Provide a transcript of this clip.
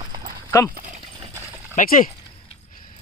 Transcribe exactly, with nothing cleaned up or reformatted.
Come Maxi.